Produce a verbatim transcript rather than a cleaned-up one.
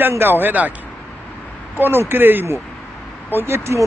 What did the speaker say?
Jannga o heɗaki ko noon créé mo on ƴettimo.